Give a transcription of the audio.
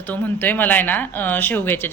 तो म्हणतोय मला आहे ना शेवग्याच्या.